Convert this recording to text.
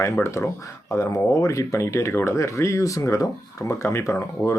பயன்படுத்தணும். அதை நம்ம ஓவர் ஹீட் பண்ணிக்கிட்டே இருக்கக்கூடாது. ரீயூஸுங்கிறதும் ரொம்ப கம்மி பண்ணணும். ஒரு